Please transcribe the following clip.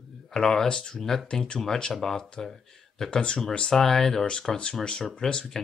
Allow us to not think too much about the consumer side or consumer surplus. We can